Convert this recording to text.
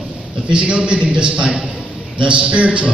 The physical building just type the spiritual.